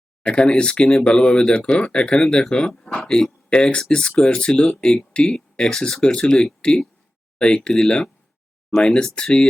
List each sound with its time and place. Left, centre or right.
0.2 s speech: centre